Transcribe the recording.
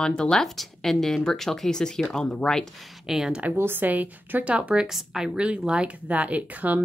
On the left, and then Brickshell cases here on the right. And I will say, Tricked Out Bricks, I really like that it comes